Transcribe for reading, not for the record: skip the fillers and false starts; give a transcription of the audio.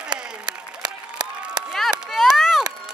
Yeah, Phil!